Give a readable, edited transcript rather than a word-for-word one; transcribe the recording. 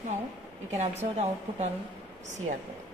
Now you can observe the output on CRO.